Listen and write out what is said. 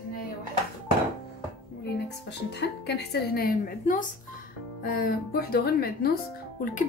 هنايا واحد Moulinex باش نطحن. كنحتاج هنايا المعدنوس بوحدو غير المعدنوس والكبده.